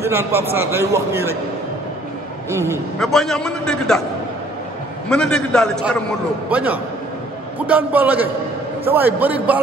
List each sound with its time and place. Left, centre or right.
0.0 s a man's voice: centre
2.5 s a man's voice: centre
5.1 s a man's voice: centre